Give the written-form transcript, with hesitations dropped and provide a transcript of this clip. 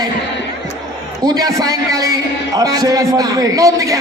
उद्या सायंकाळी 5 अक्षय मदने. वाजता नोंद घ्या.